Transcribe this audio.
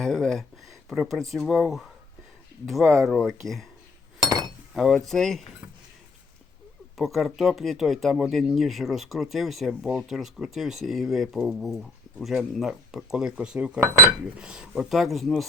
ГВ. Пропрацював 2 роки. А оцей по картоплі той, там один ніж розкрутився, болт розкрутився і випав був, уже коли косив картоплю. Отак зносив.